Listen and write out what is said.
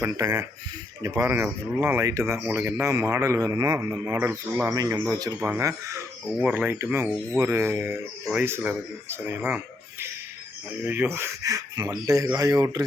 பண்ணிட்டேங்க. இங்கே பாருங்கள், ஃபுல்லாக லைட்டு தான். உங்களுக்கு என்ன மாடல் வேணுமோ அந்த மாடல் ஃபுல்லாமே இங்கே வந்து வச்சுருப்பாங்க. ஒவ்வொரு லைட்டுமே ஒவ்வொரு ப்ரைஸில் இருக்குது, சரிங்களா? ஐயோ, மண்டையை காய விட்டுருச்சு.